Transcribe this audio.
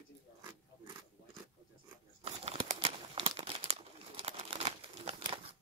Continue our ongoing coverage of the widespread protests and unrest.